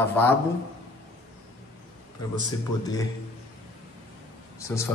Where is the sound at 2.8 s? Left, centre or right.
Centre.